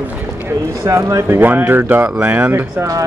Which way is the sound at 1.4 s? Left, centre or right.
Right.